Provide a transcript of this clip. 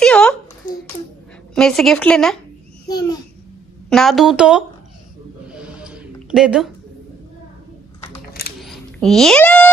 हो? मेरे से गिफ्ट लेना? ना दूं तो दे दो। ये लो।